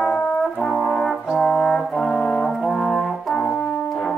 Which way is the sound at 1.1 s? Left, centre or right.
Centre.